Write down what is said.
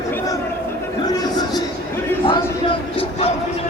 그리스시 광장 축제.